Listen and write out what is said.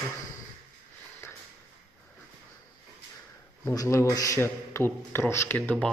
Можливо, ще тут трошки додати.